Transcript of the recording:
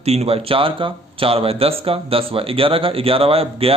3/4 का, 4/10 का, 10/11 का, 11/11।